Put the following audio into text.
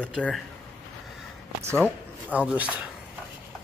Right there. So I'll just